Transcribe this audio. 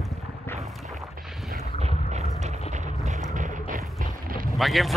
Mar gjin.